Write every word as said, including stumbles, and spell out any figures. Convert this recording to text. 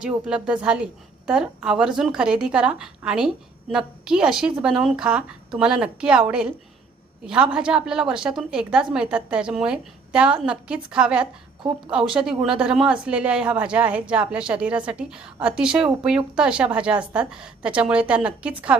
उपलब्ध झाली तर आवर्जून खरेदी करा आणि नक्की अशीच बनवून खा, तुम्हाला नक्की आवडेल. ह्या भाज्या आपल्याला वर्षातून एकदाच मिळतात, त्याच्यामुळे त्या नक्कीच खाव्यात. खूप औषधी गुणधर्म असलेल्या ह्या भाज्या आहेत, ज्या आपल्या शरीरासाठी अतिशय उपयुक्त अशा भाज्या असतात, त्याच्यामुळे त्या नक्कीच खाव्यात.